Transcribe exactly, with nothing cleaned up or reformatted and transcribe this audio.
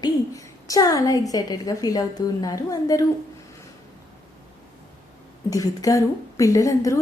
చాలా ఎక్సైటెడ్గా ఫీల్ అవుతూ ఉన్నారు అందరూ. దివిత్ గారు పిల్లలందరూ.